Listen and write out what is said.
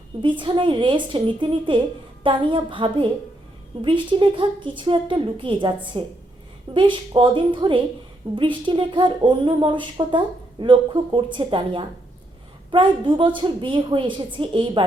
বিছানায় রেস্ট নিতে নিতে তানিয়া ভাবে, বৃষ্টিলেখা কিছু একটা লুকিয়ে যাচ্ছে। বেশ কদিন ধরে বৃষ্টিলেখার অন্যমনস্কতা লক্ষ্য করছে তানিয়া। প্রায় 2 বছর বিয়ে হয়ে এসেছে এই বাড়ি।